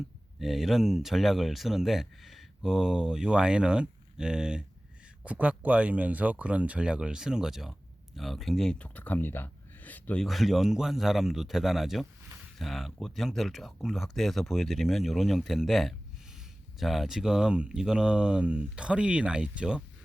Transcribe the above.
이런 전략을 쓰는데, 이 아이는 국화과이면서 그런 전략을 쓰는 거죠. 굉장히 독특합니다. 또 이걸 연구한 사람도 대단하죠. 자, 꽃 형태를 조금 더 확대해서 보여드리면 이런 형태인데, 자, 지금 이거는 털이 나 있죠.